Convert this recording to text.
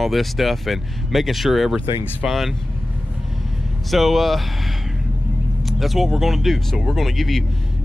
All this stuff and making sure everything's fine. So that's what we're going to do. So we're going to give you